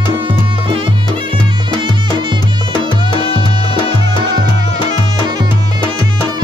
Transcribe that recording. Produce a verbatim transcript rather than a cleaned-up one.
(no speech)